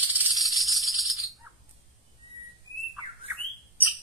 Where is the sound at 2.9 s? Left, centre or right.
Centre.